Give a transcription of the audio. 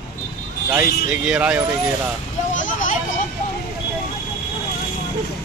Guys एक ये रहा और एक ये रहा।